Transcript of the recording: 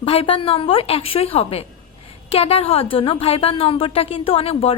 ভাইবার নম্বর 100ই হবে। ক্যাডার হওয়ার জন্য ভাইবার নম্বরটা কিন্তু অনেক বড়।